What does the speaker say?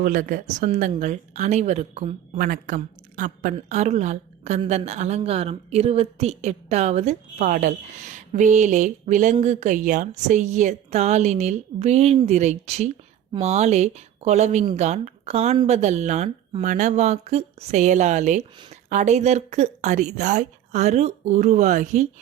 உலக சொந்தங்கள் அனைவருக்கும் வணக்கம். அப்பன் அருளால் கந்தன் அலங்காரம் 28வது பாடல். வேலே விலங்கு கையான் செய்ய தாளினில் வீழ்ந்திறைச்சி மாலே கொளவிங்கான் காண்பதல்லான் மனவாக்கு செயலாலே அடைதற்கு அரிதாய் அரு உருவாகி.